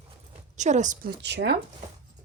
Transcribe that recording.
Через плече.